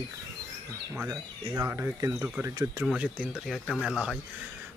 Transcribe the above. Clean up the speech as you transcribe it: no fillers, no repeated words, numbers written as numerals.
মাজার। এই জায়গাটাকে কেন্দ্র করে চৈত্র মাসের 3 তারিখে একটা মেলা হয়।